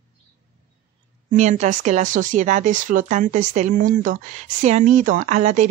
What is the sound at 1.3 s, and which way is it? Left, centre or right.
A woman's voice, right.